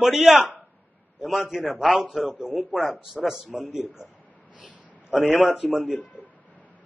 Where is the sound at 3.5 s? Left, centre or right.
Right.